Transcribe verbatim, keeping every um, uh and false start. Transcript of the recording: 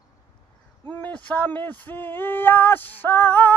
মিশামিশি আশা।